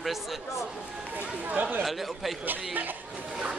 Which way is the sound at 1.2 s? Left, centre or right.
Right.